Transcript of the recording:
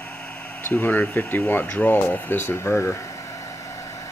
250 watt draw off this inverter.